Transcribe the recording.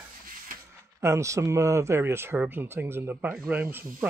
And some various herbs and things in the background, some